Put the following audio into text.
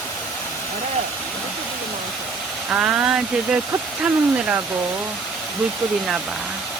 아, 쟤들 커피 타먹느라고 물 끓이나 봐.